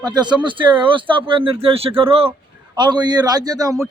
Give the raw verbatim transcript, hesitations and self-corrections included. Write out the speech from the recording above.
ಮತ್ತು ಸಂಸ್ಥೆಯ ವ್ಯವಸ್ಥಾಪಕ ನಿರ್ದೇಶಕರು ಹಾಗೂ ಈ ರಾಜ್ಯದ ಮುಖ್ಯ.